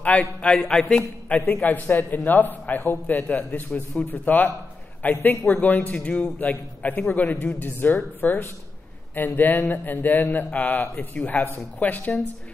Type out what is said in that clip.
I think I've said enough. I hope that this was food for thought. I think we're going to do dessert first, and then if you have some questions.